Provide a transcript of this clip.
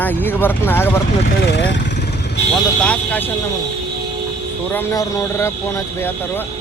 ಈಗ ಬರ್ತಾನ ಆಗ ಬರ್ತಾನ ಅಂತೇಳಿ ಒಂದು ತಾಸು ಕಾಶನ್ ನಮಗೆ. ಸೂರಮ್ನವ್ರು ನೋಡ್ರೆ ಫೋನ್ ಹಚ್ಚಿ ಬೈಯತ್ತಾರು.